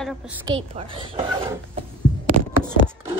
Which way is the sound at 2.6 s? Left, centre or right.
Centre.